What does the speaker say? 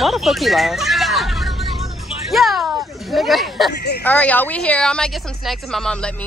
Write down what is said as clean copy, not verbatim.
Why the fuck he lying? Yeah, nigga. All right, you all, we here. I might get some snacks if my mom let me.